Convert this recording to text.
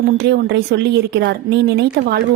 முன்றே ஒன்றை சொல்லியிருக்கிறார். நீ நினைத்த வாழ்வு.